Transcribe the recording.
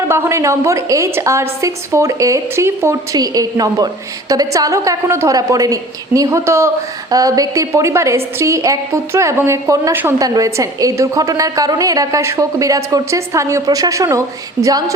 বাহনের number HR 64 A 3438 নম্বর। তবে চালক এখনো ধরা পড়েনি। নিহত ব্যক্তির পরিবারে স্ত্রী, এক পুত্র এবং এক কন্যা সন্তান রয়েছেন। এই দুর্ঘটনার কারণে এলাকায় শোক বিরাজ করছে। স্থানীয় প্রশাসনও যান।